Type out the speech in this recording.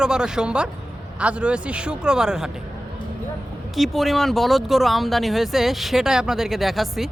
শুক্রবার ও সোমবার। আজ রয়েছি শুক্রবারের হাটে। কি পরিমাণ বলদ গরু আমদানি হয়েছে সেটাই আপনাদেরকে দেখাচ্ছি।